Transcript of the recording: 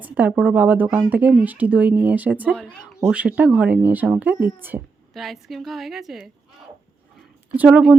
তারপর ওর বাবা দোকান থেকে মিষ্টি দই নিয়ে এসেছে, ও সেটা ঘরে নিয়ে এসে আমাকে দিচ্ছে। তোর আইসক্রিম খাওয়া হয়ে গেছে? তো চলো।